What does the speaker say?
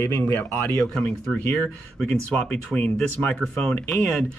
We have audio coming through here. We can swap between this microphone and